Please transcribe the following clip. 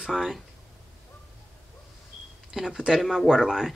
Fine. And I put that in my waterline.